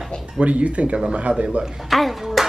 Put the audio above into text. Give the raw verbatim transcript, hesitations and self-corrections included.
What do you think of them and how they look? I love